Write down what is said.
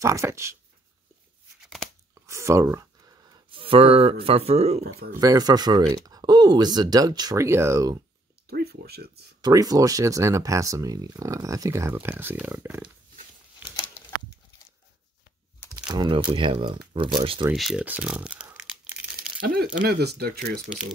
Farfetch. Fur. Fur. Fur. Very furfurry. Ooh, it's a Dugtrio. 3 floor shits. 3 floor shits and a Passimian. I think I have a Passio. Okay. I don't know if we have a reverse 3 shits or not. I know this Dugtrio is supposed to